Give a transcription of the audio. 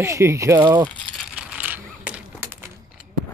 There you go.